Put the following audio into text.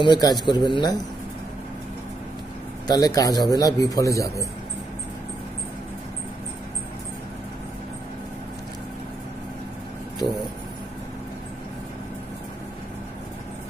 কাজ করবেন না, তাহলে কাজ হবে না, বিফলে যাবে। তো।